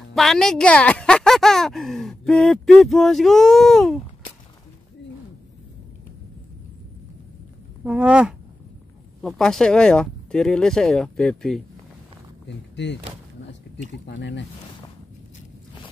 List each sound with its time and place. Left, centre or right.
0.1 s speech: centre
7.8 s speech: centre
12.4 s speech: left
14.0 s speech: left